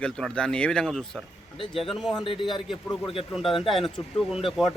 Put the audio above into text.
వెళ్తున్నాడు, దాన్ని ఏ విధంగా చూస్తారు? అంటే జగన్మోహన్ రెడ్డి గారికి ఎప్పుడు కూడా ఎట్లుంటుందంటే ఆయన చుట్టూ ఉండే కోట.